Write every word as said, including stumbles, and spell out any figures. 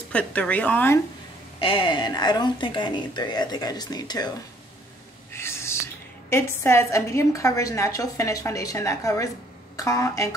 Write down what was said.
Put three on, and I don't think I need three. I think I just need two. It says a medium coverage natural finish foundation that covers calm and